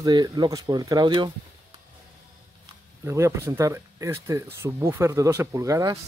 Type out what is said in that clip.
De Locos por el Caraudio, les voy a presentar este subwoofer de 12 pulgadas.